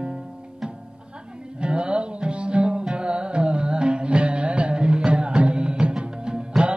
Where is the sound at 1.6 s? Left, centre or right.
Right.